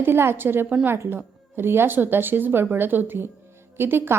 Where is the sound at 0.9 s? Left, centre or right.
Right.